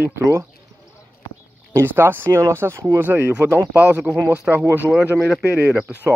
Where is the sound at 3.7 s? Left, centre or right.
Right.